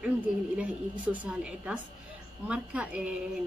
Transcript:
Cunugeygana Ilaahay iigu soo sahlay ciddaas. Marka.